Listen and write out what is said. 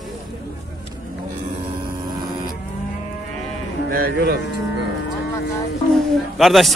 Neye göre? Kardeş.